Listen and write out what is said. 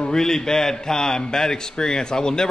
Really bad time, bad experience. I will never